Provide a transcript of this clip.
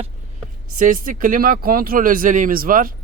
Sesli klima kontrol özelliğimiz var.